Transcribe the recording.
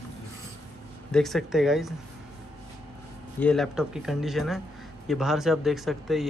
देख सकते हैं गाइज, ये लैपटॉप की कंडीशन है। ये बाहर से आप देख सकते हैं।